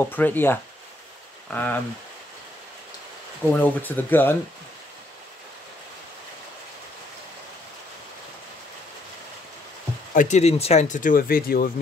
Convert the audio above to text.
Prettier. Going over to the gun. I did intend to do a video of